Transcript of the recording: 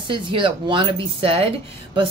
Here that want to be said, but